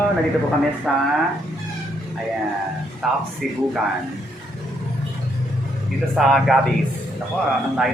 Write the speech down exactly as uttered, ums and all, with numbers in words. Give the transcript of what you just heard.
Nandito po kami sa, ayan, Top Sibugan. Dito sa Gabis. Ako, ang layo.